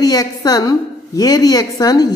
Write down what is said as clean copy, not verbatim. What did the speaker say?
reaction.